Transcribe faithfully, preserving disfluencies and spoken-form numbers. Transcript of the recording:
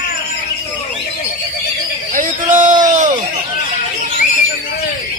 Ayo tulo.